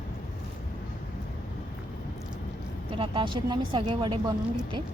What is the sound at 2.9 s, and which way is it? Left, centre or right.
Speech, right.